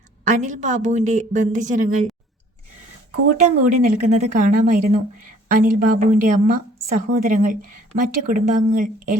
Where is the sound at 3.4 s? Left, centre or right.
Right.